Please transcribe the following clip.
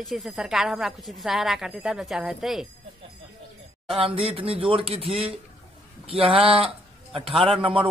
छै से सरकार हमरा कुछ सहारा करतै तब ने चढ़ेतै। आंधी इतनी जोर की थी कि यहाँ 18 नंबर।